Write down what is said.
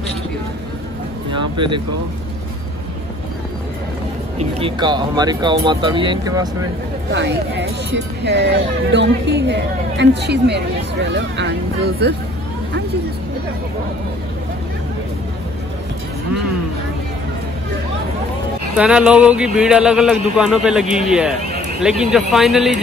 यहाँ पे देखो इनकी हमारी काऊ माता भी है इनके पास में। गाय है, शिप है, डोंकी है, and she is Mary Israel and Joseph and Jesus. तो है ना, लोगों की भीड़ अलग अलग दुकानों पे लगी हुई है, लेकिन जब फाइनली।